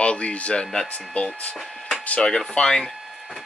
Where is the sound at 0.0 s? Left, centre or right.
Left.